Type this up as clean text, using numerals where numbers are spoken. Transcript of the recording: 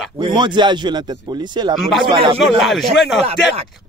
Wi, men w di al jwe nan tèt polisye, lapolis pa la. M pa di non, l al jwe nan tèt.